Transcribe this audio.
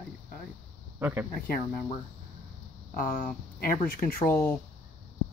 Okay. I can't remember. Amperage control.